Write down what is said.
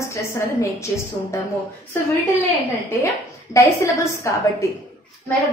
Stress అనేది make చేస్తూ ఉంటాము. సో వీటిల్లో ఏంటంటే డైసిలబుల్స్ కాబట్టి మరి.